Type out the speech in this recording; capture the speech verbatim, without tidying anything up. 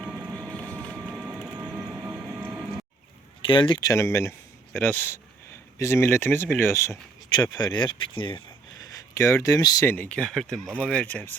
Geldik canım benim. Biraz bizim milletimizi biliyorsun. Çöp her yer, pikniği. Gördüm seni, gördüm ama vereceğim sana.